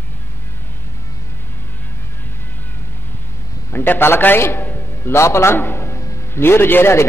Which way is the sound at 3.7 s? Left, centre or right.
Left.